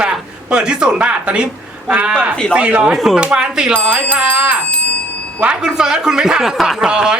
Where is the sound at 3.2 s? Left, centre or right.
Centre.